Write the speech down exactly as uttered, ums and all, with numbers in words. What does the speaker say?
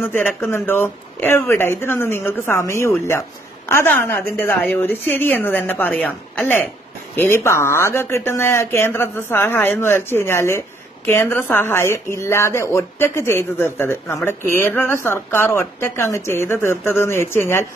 തിരക്കുന്നുണ്ടോ? എവിടെ? ഇതിനൊന്നും നിങ്ങൾക്ക് സമയവുമില്ല. അതാണ് അതിന്റെതായ ഒരു ശരിയെന്ന് തന്നെ പറയാം, അല്ലേ? ഇനിയിപ്പോ ആകെ കിട്ടുന്ന കേന്ദ്ര സഹായം എന്ന് വെച്ച് കഴിഞ്ഞാല് കേന്ദ്ര സഹായം ഇല്ലാതെ ഒറ്റക്ക് ചെയ്തു തീർത്തത്, നമ്മുടെ കേരള സർക്കാർ ഒറ്റക്ക് അങ്ങ് ചെയ്തു തീർത്തത് എന്ന് വെച്ച് കഴിഞ്ഞാൽ.